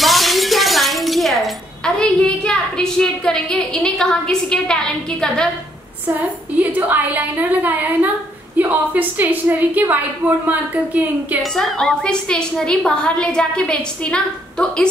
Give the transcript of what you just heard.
वाह, क्या लाइन किया है। अरे ये क्या अप्रिशिएट करेंगे, इन्हें कहाँ किसी के टैलेंट की कदर। सर ये जो आईलाइनर लगाया है ना, ये ऑफिस स्टेशनरी के white board marker के इंक है। Sir office stationery बाहर ले जाके बेचती ना तो इस